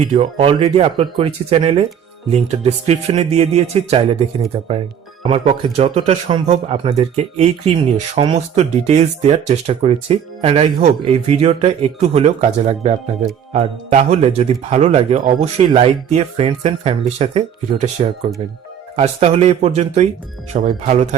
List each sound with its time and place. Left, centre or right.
0.1 s speech: centre
18.9 s speech: right